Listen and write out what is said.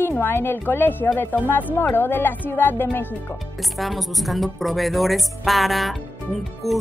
En el Colegio de Tomás Moro de la Ciudad de México. Estábamos buscando proveedores para un curso.